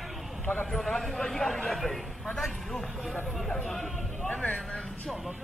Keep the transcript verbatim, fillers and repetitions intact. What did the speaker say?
Ma capito un attimo, gli cali la bene. Ma dai, oh. Eh, ma non.